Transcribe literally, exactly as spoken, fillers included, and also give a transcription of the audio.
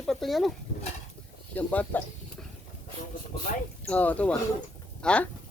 Pa ito niya, no? Yung bata. Oo, oh, ito ba? Ha?